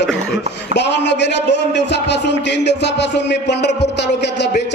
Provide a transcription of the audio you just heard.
भावांनो, गेल्या 2 दिवसापासून 3 दिवसापासून मी पंढरपूर तालुक्यातला.